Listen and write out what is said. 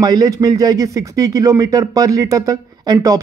Mileage मिल जाएगी 60 kilometre पर litre तक एंड टॉप।